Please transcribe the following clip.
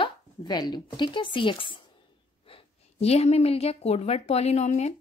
Value, ठीक है, CX। ये हमें मिल गया कोडवर्ड पॉलिनोमियल।